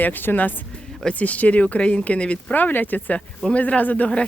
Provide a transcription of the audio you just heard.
Якщо нас оці щирі українки не відправлять, оце, бо ми зразу до.